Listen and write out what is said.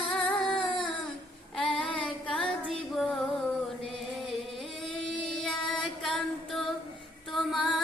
একা জীবনে একান্ত তোমার।